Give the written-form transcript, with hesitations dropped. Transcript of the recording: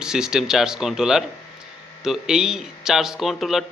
System charge controller. তো এই charge কন্ট্রোলারটা।